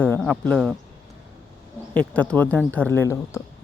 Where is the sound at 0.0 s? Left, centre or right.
Centre.